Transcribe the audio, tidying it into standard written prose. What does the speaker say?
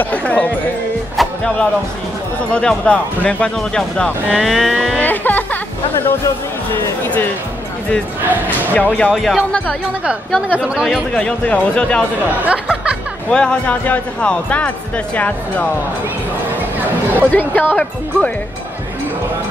我钓不到东西，我什么都钓不到，我连观众都钓不到。他们都就是一直一直一直摇摇摇。用那个，用那个，用那个什么东西？用这个，用这个，我就钓这个。我也好想要钓一只好大只的虾子哦。我觉得你钓到会崩溃。